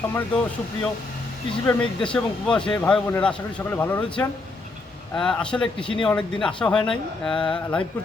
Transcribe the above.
সম্মানিত সুপ্রিয় কৃষিপ্রেমিক দেশে এবং প্রবাসে ভাই বোনেরা, আশা করি সকলে ভালো রয়েছেন। আসলে কৃষি নিয়ে অনেকদিন আসা হয় নাই, লাইভ।